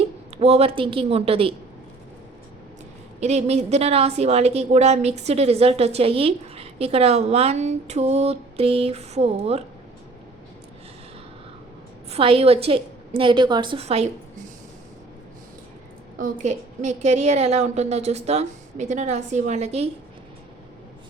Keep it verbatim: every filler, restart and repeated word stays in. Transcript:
Over thinking ఉంటుంది. ఇది మిథున రాశి వాళ్ళకి కూడా మిక్స్డ్ రిజల్ట్ వచ్చాయి. ఇక్కడ one two three four five వచ్చాయి negative cards five. Okay, మీ కెరియర్ ఎలా ఉంటుందో చూస్తాం. మిథున రాశి వాళ్ళకి.